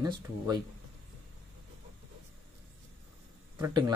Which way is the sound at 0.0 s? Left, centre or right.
Centre.